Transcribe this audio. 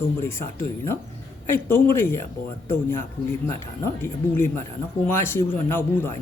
3 ပရိတ်စတွေ့ပြီနော်။အဲ့3ပရိတ်ရဲ့အပေါ်က3ညဘူးလေးမှတ်ထားနော်။ဒီအပူလေးမှတ်ထားနော်။ဟိုမှာရှေးပြီးတော့နောက်ဘူးသွား။